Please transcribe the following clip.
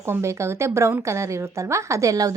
ಕೊಬೇಕಾಗುತ್ತೆ. Brown colour ಇರುತ್ತಲ್ವ, ಅದೆಲ್ಲದು.